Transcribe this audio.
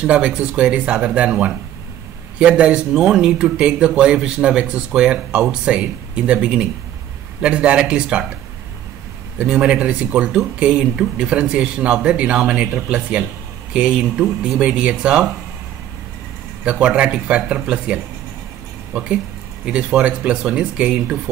Of x square is other than 1. Here there is no need to take the coefficient of x square outside in the beginning. Let us directly start. The numerator is equal to k into differentiation of the denominator plus L, k into d by dx of the quadratic factor plus L. Okay, it is 4x plus 1 is k into